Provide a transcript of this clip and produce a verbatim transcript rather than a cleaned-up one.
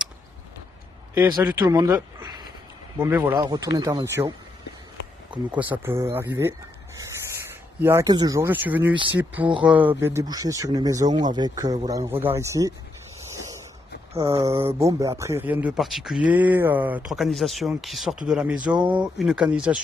Et salut tout le monde. Bon ben voilà, retour d'intervention. Comme quoi ça peut arriver. Il y a quinze jours, je suis venu ici pour euh, ben, déboucher sur une maison avec euh, voilà, un regard ici. Euh, bon, ben après, rien de particulier. Euh, trois canalisations qui sortent de la maison, une canalisation.